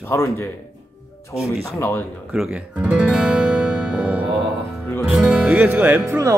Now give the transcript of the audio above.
바로 이제 저음이 딱 나오거든요. 그러게. 와. 그리고 이게 지금 앰프로.